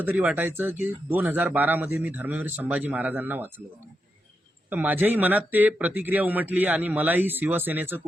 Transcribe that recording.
तरी वाटायचं की 2012मध्ये मी धर्मवीर संभाजी महाराजांना वाचलं होतं, तर माझ्याही मनात ते प्रतिक्रिया उमटली आणि मलाही शिवसेनेचं.